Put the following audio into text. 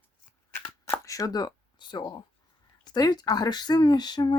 Щодо всього. Стають агресивнішими.